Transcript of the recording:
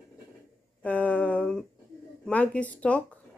Maggi stock.